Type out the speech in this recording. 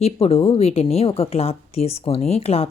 ఇప్పుడు వీటిని ఒక క్లాత్ తీసుకొని క్లాత్.